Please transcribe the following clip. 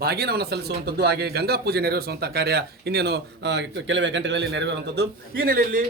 ಬಾಗಿನವನ್ನು ಸಲ್ಲಿಸುವಂಥದ್ದು, ಹಾಗೆ ಗಂಗಾ ಪೂಜೆ ನೆರವೇರಿಸುವಂಥ ಕಾರ್ಯ ಇನ್ನೇನು ಕೆಲವೇ ಗಂಟೆಗಳಲ್ಲಿ ನೆರವೇರುವಂಥದ್ದು. ಈ ನೆಲೆಯಲ್ಲಿ.